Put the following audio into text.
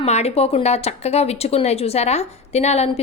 మాడిపోకుండా చక్కగా విచ్చుకున్నాయి చూసారా. తినాలనిపి.